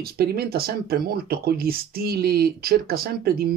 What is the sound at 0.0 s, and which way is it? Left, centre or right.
Speech, right.